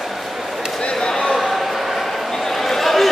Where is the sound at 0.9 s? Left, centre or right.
Left.